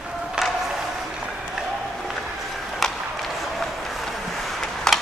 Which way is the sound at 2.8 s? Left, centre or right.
Centre.